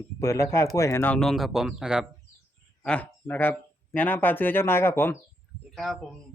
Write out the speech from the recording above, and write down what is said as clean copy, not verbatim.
เปิดราคากล้วยให้น้องนงครับผมนะครับ อ่ะนะครับแนะนำปลาเสือเจ้านายครับผม สวัสดีครับผม